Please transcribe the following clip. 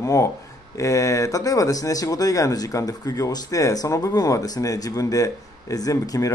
も、例えばですね、仕事以外の時間で副業をして、その部分はですね、自分で全部決めら